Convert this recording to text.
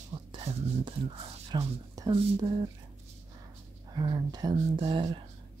Och tänderna, framtänder, hörntänder.